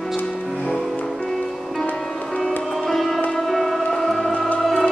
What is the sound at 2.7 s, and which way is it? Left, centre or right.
Music, centre.